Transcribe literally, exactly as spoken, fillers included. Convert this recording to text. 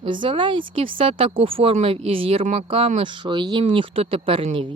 Зеленський все так оформив із Єрмаками, що їм ніхто тепер не вірить.